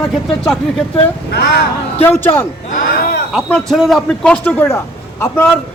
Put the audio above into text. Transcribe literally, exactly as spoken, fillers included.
ক্ষেত্রে, চাকরির ক্ষেত্রে কেউ চান? আপনার ছেলেরা আপনি কষ্ট কইরা আপনার।